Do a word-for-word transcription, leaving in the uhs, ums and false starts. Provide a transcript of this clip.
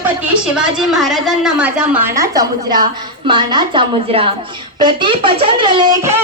छत्रपती शिवाजी महाराजांना माझा मानाचा मुजरा, मानाचा मुजरा. प्रदीप चंद्र लेखे.